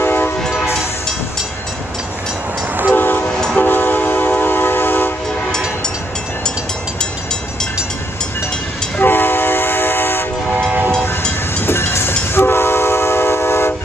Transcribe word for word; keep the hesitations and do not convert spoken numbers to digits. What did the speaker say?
(no speech)